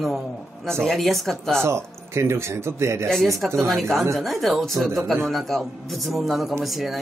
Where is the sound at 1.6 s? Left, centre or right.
Right.